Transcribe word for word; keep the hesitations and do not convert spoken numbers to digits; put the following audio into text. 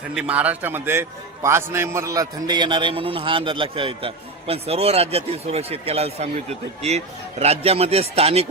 थंडी महाराष्ट्रामध्ये पाच नोव्हेंबरला थंडी येणार आहे म्हणून हा अंदाज लक्षात यायचा. पण सर्व राज्यातील सर्व शेतकऱ्याला सांगू इच्छितो की राज्यामध्ये स्थानिक.